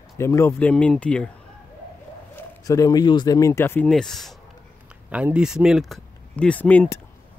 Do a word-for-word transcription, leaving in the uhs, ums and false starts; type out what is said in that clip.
Them love them mint here. So then we use the mint to nest. And this milk, this mint.